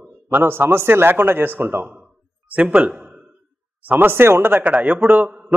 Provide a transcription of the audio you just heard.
మనం సమస్య లేకుండా చేసుకుంటాం. సింపుల్, సమస్య ఉండదు అక్కడ. ఎప్పుడు?